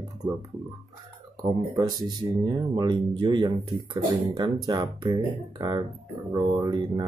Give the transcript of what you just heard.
2020. Komposisinya melinjo yang dikeringkan, cabai Carolina.